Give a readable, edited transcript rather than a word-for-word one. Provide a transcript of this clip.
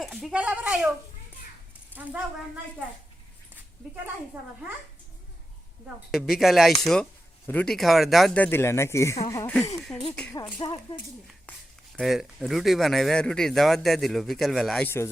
বিকালে আবার আইও, যাও নাই, বিকালে আহিস আবার। হ্যাঁ, যাও। বিকালে আইসো, রুটি খাওয়ার দাওয়াত দিয়ে দিলা নাকি? রুটি বানাইবে, রুটির দাওয়াত দিয়ে দিল, বিকালবেলা আইসো।